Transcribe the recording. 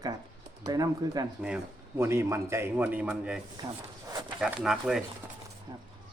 กาศไปน้ำคือกัน แม่นงวดนี้มั่นใจงวดนี้มั่นใจ ครับ จัดหนักเลย ครับ